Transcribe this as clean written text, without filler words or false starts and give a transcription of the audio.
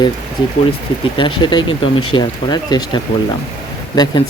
যে পরিস্থিতিটা সেটাই কিন্তু আমি শেয়ার করার চেষ্টা করলাম। দেখেন।